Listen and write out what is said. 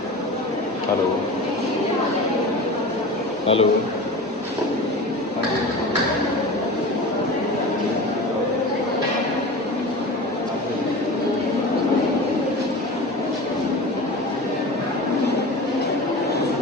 Hello, hello.